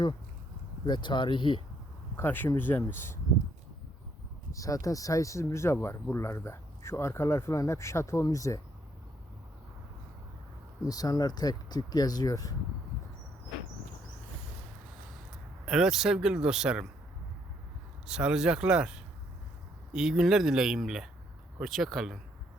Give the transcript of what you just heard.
Ve tarihi karşı müzemiz. Zaten sayısız müze var buralarda. Şu arkalar falan hep şato müze. İnsanlar tek tük geziyor. Evet sevgili dostlarım. Sağlıcaklar. İyi günler dileyimle. Hoşça kalın.